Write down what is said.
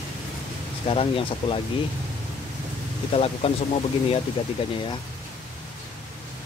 Sekarang yang satu lagi kita lakukan semua begini ya, tiga-tiganya ya.